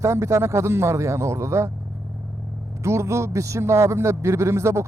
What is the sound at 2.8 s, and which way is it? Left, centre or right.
A man's voice, right.